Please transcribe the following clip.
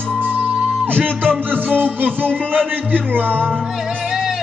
Žil tam se svou kozou mladý Tyrolán.